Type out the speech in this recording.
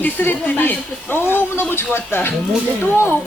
쓰랬더니 너무너무 좋았다. 또.